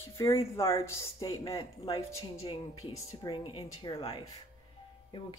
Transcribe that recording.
Very large statement, life-changing piece to bring into your life. It will